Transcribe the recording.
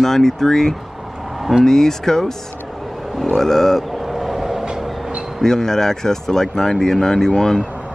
93 on the East Coast. What up? We only had access to like 90 and 91.